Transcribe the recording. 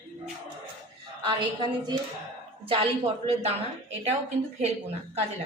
আর এখানে যে জালি পটলের দানা, এটাও কিন্তু ফেলবো না, কাজে লাগবে।